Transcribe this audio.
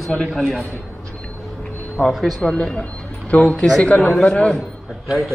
वाले खाली आते हैं। ऑफिस वाले तो किसी का नंबर है? 28।